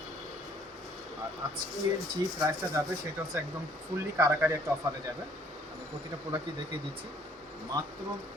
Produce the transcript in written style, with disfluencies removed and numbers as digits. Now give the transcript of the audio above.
আর আজকে যে প্রাইসটা যাবে সেটা হচ্ছে একদম ফুললি কারাকারি একটা অফারে যাবে। আমি প্রতিটা প্রোডাক্টই দেখিয়ে দিচ্ছি মাত্র।